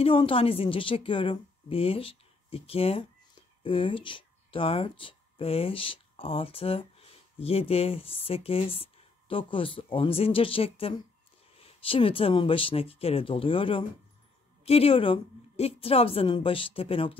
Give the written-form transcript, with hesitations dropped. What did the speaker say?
Yine 10 tane zincir çekiyorum. 1, 2, 3, 4, 5, 6, 7, 8, 9, 10 zincir çektim. Şimdi tığımın başına iki kere doluyorum. Geliyorum. İlk trabzanın başı tepe noktasına.